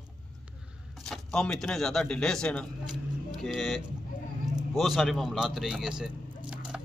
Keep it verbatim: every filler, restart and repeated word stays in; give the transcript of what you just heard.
हम इतने ज़्यादा डिले से ना कि बहुत सारे मामलात रही गए से।